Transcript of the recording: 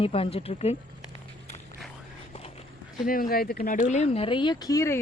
பாஞ்சிட்ருக்கு. சின்ன வெங்காயத்துக்கு நடுவுலையும் நிறைய கீரை.